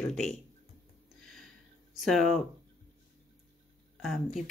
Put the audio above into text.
So you